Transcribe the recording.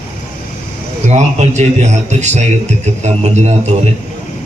ಗ್ರಾಮ ಪಂಚಾಯಿತಿ ಅಧ್ಯಕ್ಷರಾಗಿರ್ತಕ್ಕಂಥ ಮಂಜುನಾಥ್ ಅವರೇ.